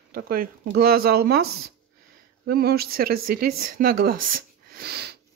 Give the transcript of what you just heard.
Такой глаз-алмаз вы можете разделить на глаз.